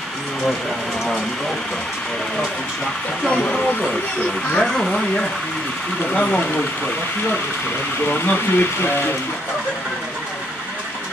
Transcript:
John Carver. Yeah, oh, yeah. That one was quite. But I'm not too interested.